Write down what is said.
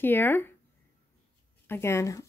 Here, again,